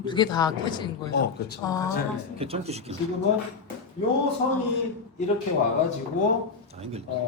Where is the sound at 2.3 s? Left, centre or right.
Centre.